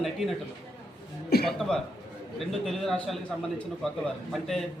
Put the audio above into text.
నటీనటులు కొత్తవారు, రెండు తెలుగు రాష్ట్రాలకు సంబంధించిన కొత్తవారు. అంటే.